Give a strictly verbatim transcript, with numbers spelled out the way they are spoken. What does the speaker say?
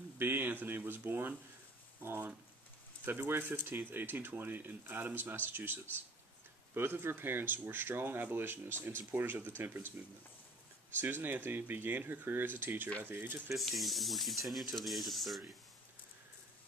B. Anthony was born on February fifteenth, eighteen twenty, in Adams, Massachusetts. Both of her parents were strong abolitionists and supporters of the temperance movement. Susan Anthony began her career as a teacher at the age of fifteen and would continue till the age of thirty.